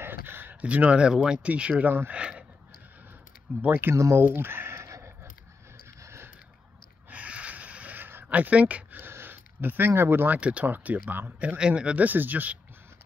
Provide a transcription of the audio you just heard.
I do not have a white t-shirt on. I'm breaking the mold. I think the thing I would like to talk to you about, and this is just